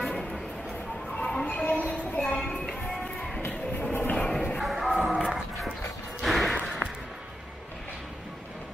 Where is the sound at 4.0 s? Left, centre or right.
Left.